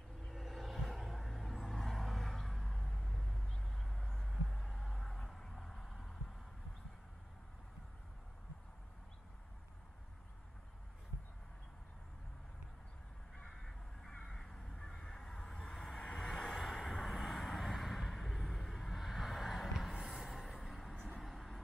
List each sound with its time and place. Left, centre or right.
0.3 s a sound: centre
13.5 s crow: centre
16.0 s vehicle: centre
16.3 s vehicle: centre
19.9 s a sound: centre
20.9 s vehicle: left
21.2 s vehicle: centre